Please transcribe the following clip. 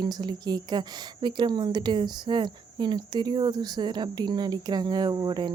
சொல்லி கேட்க, விக்ரம் வந்துட்டு சார் எனக்கு தெரியாது சார் அப்படின்னு நடிக்கிறாங்க. உடனே.